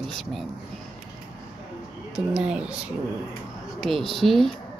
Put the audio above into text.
This man. The nice slow. Okay, see?